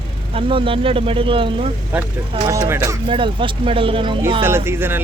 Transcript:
11, 12 ಮೆಡಲ್ಗಳನ್ನು. First medal. Medal, first ಮೆಡಲ್ಗಳನ್ನು. ಈ ಸಲ season.